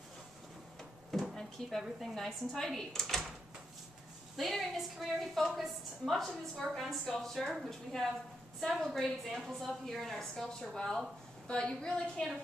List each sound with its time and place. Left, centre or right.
1.1 s drawer open or close: centre
1.8 s a woman's voice: centre
2.1 s a woman's voice: centre
4.4 s a woman's voice: centre
7.9 s a woman's voice: centre
8.6 s a woman's voice: centre
11.4 s a woman's voice: centre